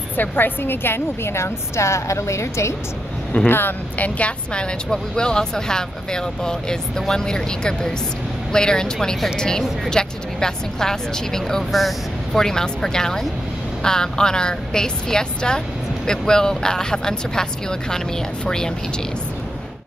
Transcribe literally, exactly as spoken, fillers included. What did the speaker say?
So pricing again will be announced uh, at a later date. Mm-hmm. Um, and gas mileage, what we will also have available is the one liter EcoBoost later in twenty thirteen, projected to be best in class, achieving over forty miles per gallon. Um, on our base Fiesta, it will uh, have unsurpassed fuel economy at forty M P Gs.